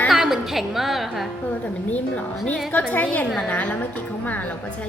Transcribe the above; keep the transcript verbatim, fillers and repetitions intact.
ตาเหมือนแข็งมากอะค่ะ เออแต่มันนิ่มเหรอ ใช่ไหม นี่ก็แช่เย็นมานะ แล้วเมื่อกี้เขามาเราก็แช่